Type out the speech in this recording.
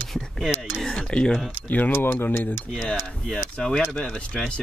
Yeah, useless. You're no longer needed. Yeah. So we had a bit of a stress.